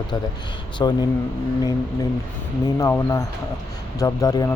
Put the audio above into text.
So ನೀನು ಅವನ ಜವಾಬ್ದಾರಿಯನ್ನು.